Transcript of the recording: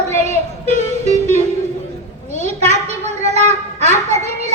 ಹೇಳಿ. ನೀ ಕಾಕಿ ಬಂದ್ರಲ್ಲ, ಆಗ್ತದೇನಿಲ್ಲ.